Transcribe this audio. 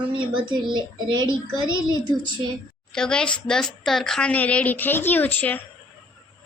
મમ્મીએ બધું રેડી કરી લીધું છે. તો ગાઈસ, દસ્તરખાને રેડી થઈ ગયું છે.